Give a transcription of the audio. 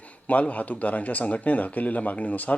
मालवाहतूकदारांच्या संघटनेनं केलेल्या मागणीनुसार.